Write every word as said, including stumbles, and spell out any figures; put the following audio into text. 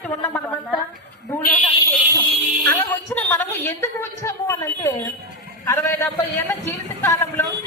ఉన్న మనమంతా భూలోకానికి వచ్చాం. అలా వచ్చిన మనము ఎందుకు వచ్చాము అని అంటే, అరవై డెబ్బై ఏళ్ళ జీవిత కాలంలో.